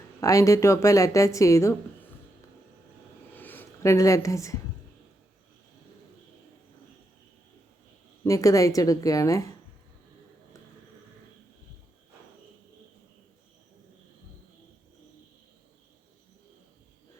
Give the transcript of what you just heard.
അതിന്റെ ടോപ്പിൽ അറ്റാച്ച് ചെയ്തു. ഫ്രണ്ടിൽ അറ്റാച്ച് നെക്ക് തയ്ച്ചെടുക്കുകയാണ്.